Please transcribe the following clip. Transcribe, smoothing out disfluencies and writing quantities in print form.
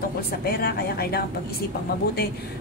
Tungkol sa pera, kaya kailangan pag-isipang mabuti.